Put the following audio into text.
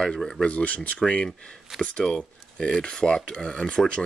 High resolution screen, but still it flopped. Unfortunately.